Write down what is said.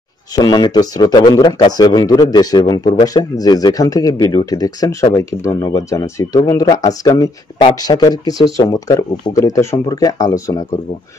সম্মানিত শ্রোতা বন্ধুরা, কাছে এবং দূরে, দেশে এবং প্রবাসে যে যেখান থেকে ভিডিওটি দেখছেন সবাইকে ধন্যবাদ জানাচ্ছি। তো বন্ধুরা, আজকে আমি পাট শাকের কিছু চমৎকার উপকারিতা সম্পর্কে আলোচনা করব।